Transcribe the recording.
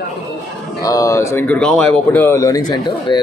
So in Gurgaon, I've opened a learning center where